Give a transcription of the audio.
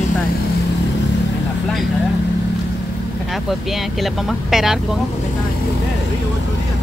En la plancha, ¿ya? Ah, pues bien, aquí les vamos a esperar con...